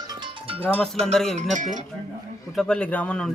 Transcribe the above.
గ్రామస్తులందరికీ విజ్ఞప్తి, పుట్లపల్లి గ్రామం నుండి.